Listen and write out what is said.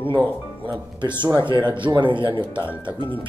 Una persona che era giovane negli anni Ottanta, quindi in